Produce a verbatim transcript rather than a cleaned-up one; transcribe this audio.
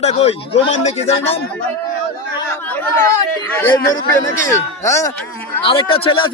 কই রোমান নাকি জানি নাম, এই মুরব্বী নাকি? হ্যাঁ, আরেকটা ছেলে আছে।